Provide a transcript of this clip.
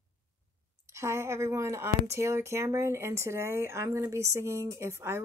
Hi everyone, I'm Taylor Cameron, and today I'm going to be singing If I